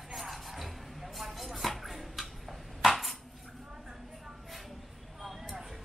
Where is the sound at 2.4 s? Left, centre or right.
Centre.